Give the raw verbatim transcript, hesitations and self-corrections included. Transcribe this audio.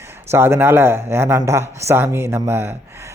So அதனால் வேணாண்டா சாமி, நம்ம.